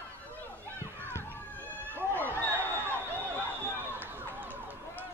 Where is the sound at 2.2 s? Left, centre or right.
Right.